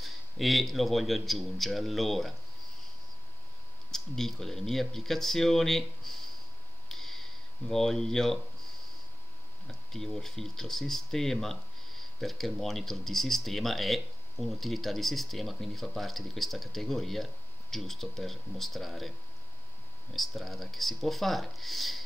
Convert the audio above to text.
E lo voglio aggiungere. Allora, dico delle mie applicazioni, voglio, attivo il filtro sistema, perché il monitor di sistema è un'utilità di sistema, quindi fa parte di questa categoria, giusto per mostrare una strada che si può fare.